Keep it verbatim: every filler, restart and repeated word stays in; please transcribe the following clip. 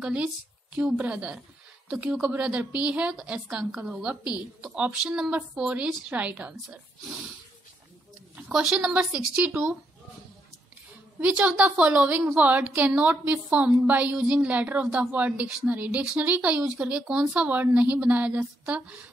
Is Q brother. तो Q का brother P है तो एस का अंकल होगा पी। तो option number four is right answer. Question number sixty two, which of the following word can not be formed by using letter of the word dictionary? Dictionary का use करके कौन सा word नहीं बनाया जा सकता?